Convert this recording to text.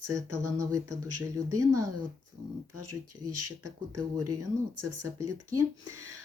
Це талановита дуже людина. От, кажуть ще таку теорію. Ну, це все плітки.